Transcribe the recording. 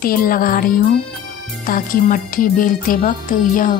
तेल लगा रही हूँ ताकि मट्ठी बेलते वक्त यह।